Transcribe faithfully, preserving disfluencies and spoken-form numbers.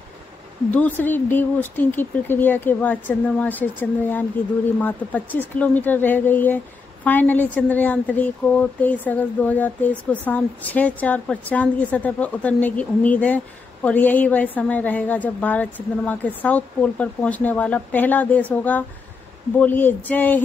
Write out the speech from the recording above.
दूसरी डीबूस्टिंग की प्रक्रिया के बाद चंद्रमा से चंद्रयान की दूरी मात्र पच्चीस किलोमीटर रह गई है। फाइनली चंद्रयान थ्री को तेईस अगस्त दो हज़ार तेईस को शाम छह चार पर चांद की सतह पर उतरने की उम्मीद है और यही वह समय रहेगा जब भारत चंद्रमा के साउथ पोल पर पहुंचने वाला पहला देश होगा। बोलिए जय।